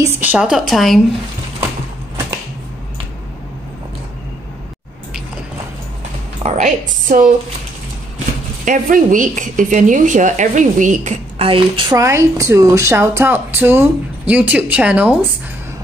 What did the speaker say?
Shout out time. Alright, so every week, if you're new here, every week I try to shout out to YouTube channels.